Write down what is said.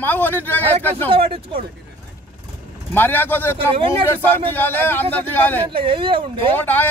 మా ఓని పట్టించుకోడు. మర్యాద దిగాలి, అందరు దిగాలి. ఏవే ఉండి.